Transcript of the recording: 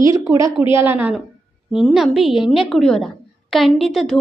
ನೀರು ಕೂಡ ಕುಡಿಯಲ್ಲ ನಾನು. ನಿನ್ನಂಬಿ ಎಣ್ಣೆ ಕುಡಿಯೋದಾ? ಖಂಡಿತ.